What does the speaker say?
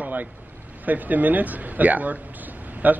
For like 50 minutes. That's